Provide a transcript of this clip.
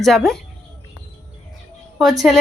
যাবে। ও ছেলে।